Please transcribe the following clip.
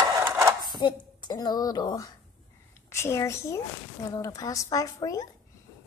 Sit in the little chair here. Got a little pacifier for you.